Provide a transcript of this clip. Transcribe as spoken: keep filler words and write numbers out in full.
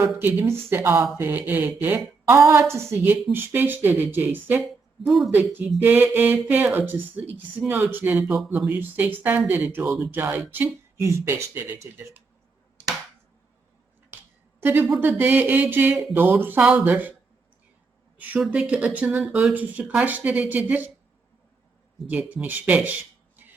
Dikdörtgenimiz ise A F E D. A açısı yetmiş beş derece ise buradaki D E F açısı ikisinin ölçüleri toplamı yüz seksen derece olacağı için yüz beş derecedir. Tabi burada D E C doğrusaldır. Şuradaki açının ölçüsü kaç derecedir? yetmiş beş.